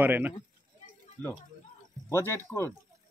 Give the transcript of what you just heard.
परेन। ल, बजेटको।